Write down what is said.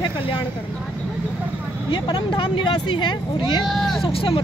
है कल्याण करना। ये परम धाम निवासी है और ये सूक्ष्म।